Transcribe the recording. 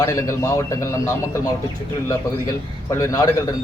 மாநிலங்கள், மாவட்டங்கள், நம் நாமக்கல் மாவட்டத்தை சுற்றியுள்ள பகுதிகள், பல்வேறு நாடுகளிலிருந்து.